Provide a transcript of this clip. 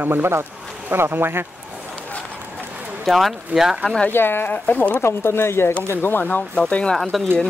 Mình bắt đầu tham quan ha. Chào anh, dạ anh có thể cho ít một số thông tin về công trình của mình không? Đầu tiên là anh tên gì anh?